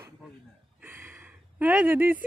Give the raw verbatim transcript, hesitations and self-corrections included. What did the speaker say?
হ্যাঁ, যদি।